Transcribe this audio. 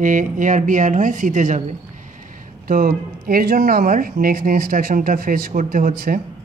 এ আর B add হয়ে সিতে যাবে। তো এর জন্য আমার নেক্সট ইনস্ট্রাকশনটা ফেচ করতে হচ্ছে।